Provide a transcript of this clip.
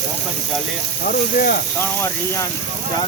39. સારું છે. ત્રણ વાર રિયાન. ચાર.